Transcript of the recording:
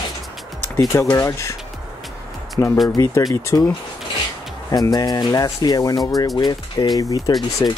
Detail Garage number V32, and then lastly I went over it with a V36.